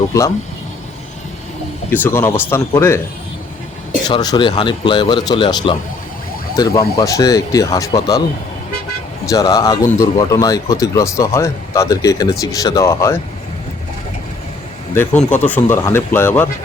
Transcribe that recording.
ঢুকলাম, কিছুক্ষণ অবস্থান করে সরাসরি হানিফ ফ্লাইওভারে চলে আসলাম। হাতের বাম পাশে একটি হাসপাতাল, যারা আগুন দুর্ঘটনায় ক্ষতিগ্রস্ত হয় তাদেরকে এখানে চিকিৎসা দেওয়া হয়। দেখুন কত সুন্দর হানিফ ফ্লাইওভার।